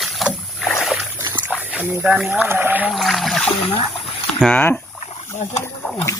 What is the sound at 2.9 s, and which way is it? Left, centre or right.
Boat, centre.